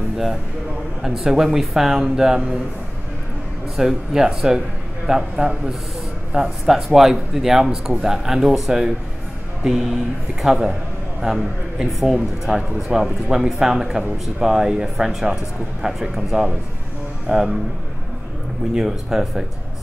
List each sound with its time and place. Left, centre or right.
1.0 s a man's voice: centre
3.7 s a man's voice: centre
6.7 s a man's voice: centre
17.3 s a man's voice: centre
18.8 s a man's voice: centre